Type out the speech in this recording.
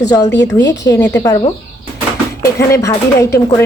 জল দিয়ে ধুয়ে খেয়ে নিতে পারবো। এখানে ভাজির আইটেম করে।